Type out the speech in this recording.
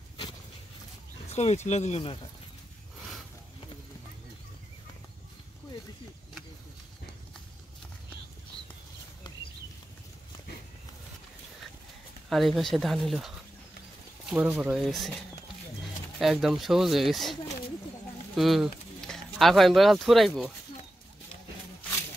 ছবি তুলে দিল না। আর এই পাশে ধান হলো বড় বড় হয়ে গেছে, একদম সবুজ হয়ে গেছে। আর কয়েক বড় থুরাইবো।